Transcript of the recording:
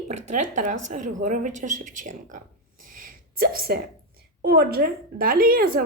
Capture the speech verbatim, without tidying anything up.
Портрет Тараса Григоровича Шевченка. Це все. Отже, далі я за.